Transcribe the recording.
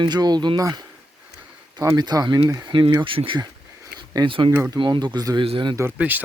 Önce olduğundan tam bir tahminim yok çünkü en son gördüğüm 19'du ve üzerine 4-5.